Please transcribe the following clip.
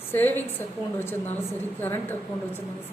Savings account வச்சுருந்தாலும் சரி, current account வச்சுருந்தாலும் சரி.